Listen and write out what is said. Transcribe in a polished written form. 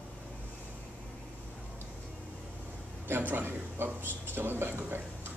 Down front here. Oh, still in the back, okay.